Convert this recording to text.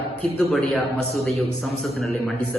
ತಿದ್ದುಪಡಿಯ ಮಸೂದೆಯು ಸಂಸತ್ತಿನಲ್ಲಿ.